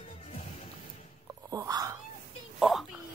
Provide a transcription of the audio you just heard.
Oh.